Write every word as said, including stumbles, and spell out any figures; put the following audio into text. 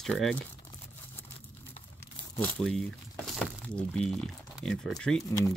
Easter egg. Hopefully we'll be in for a treat and